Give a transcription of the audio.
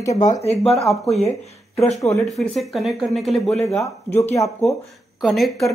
के बाद एक बार आपको ये ट्रस्ट वॉलेट फिर से कनेक्ट करने के लिए बोलेगा, जो कि आपको कनेक्ट।